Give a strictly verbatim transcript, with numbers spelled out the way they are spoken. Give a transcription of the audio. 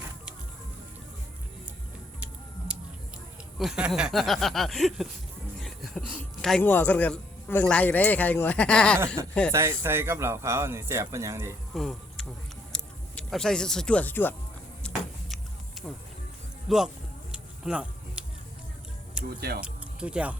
ไข่งัวคนก็เบิ่งหลายอยู่เด้ไข่งัว ใส่ใส่กับเหล้าขาวนี่แซ่บเป็นหยังดี อืมเอาใส่สจวดสจวดอืมลวกเนาะ จูแจ่ว จูแจ่ว